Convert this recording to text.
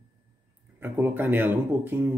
Para colocar nela um pouquinho